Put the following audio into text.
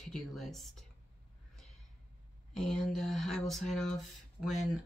To-do list. And I will sign off when